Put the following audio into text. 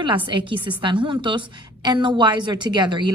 Las X están juntos, and the Y's are together. Y